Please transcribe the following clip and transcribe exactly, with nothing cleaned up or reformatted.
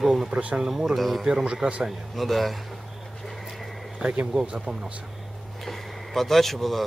Гол на профессиональном уровне Да. и первым же касанием. Ну да. Каким гол запомнился? Подача была.